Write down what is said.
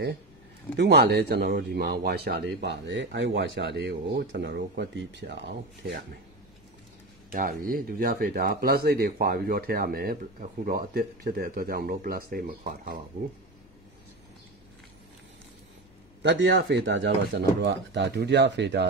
သူ့မှာလည်းကျွန်တော်တို့ဒီမှာဝါရှာလေးပါတယ်။အဲဝါရှာလေးကိုကျွန်တော်တို့ကွက်တီဖြစ်အောင်ထည့်ရမယ်။ရပြီ။ဒုတိယ filter plastic တွေခွာပြီးတော့ထည့်ရမယ်။အခုတော့အသစ်ဖြစ်တဲ့အတွက်ကြောင့်မလို့ plastic မခွာထားပါဘူး။တတိယ filter ကျတော့ကျွန်တော်တို့ကဒါဒုတိယ filter။